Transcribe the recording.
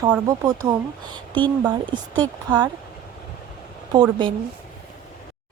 সর্বপ্রথম তিনবার ইস্তেগফার পড়বেন।